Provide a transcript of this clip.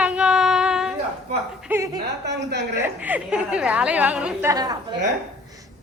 அப்பா, என்ன தாங்க தாங்குற? வேலையை வாங்கணும். ஆ?